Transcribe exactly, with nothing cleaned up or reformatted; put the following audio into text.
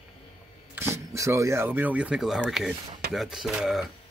So yeah, let me know what you think of the Hurricane. That's uh,